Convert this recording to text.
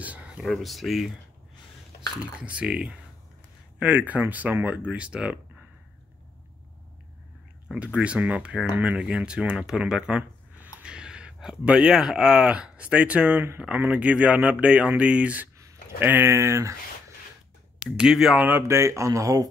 Rubber sleeve, so you can see it comes somewhat greased up. I have to grease them up here in a minute again too when I put them back on. But yeah, stay tuned. I'm gonna give y'all an update on these and give y'all an update on the whole